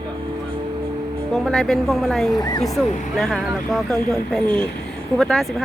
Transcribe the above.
พวงมาลัยเป็นพวงมาลัยอิสุนะคะ แล้วก็เครื่องยนต์เป็นคูโบต้า